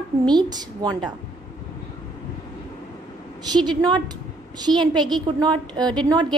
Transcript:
Meet Wanda. She and Peggy did not get.